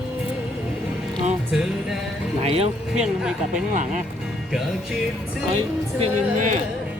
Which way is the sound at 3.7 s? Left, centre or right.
Right.